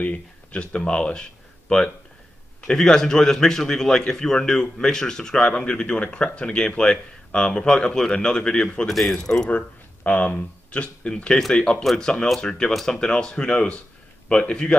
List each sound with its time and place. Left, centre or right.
0.0 s a man's voice: left
9.5 s a man's voice: left
11.8 s speech: centre
12.4 s a man's voice: centre